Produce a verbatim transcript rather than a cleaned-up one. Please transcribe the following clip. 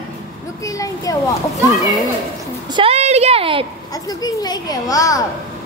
Looking like a wow. Say it again. That's looking like a wow.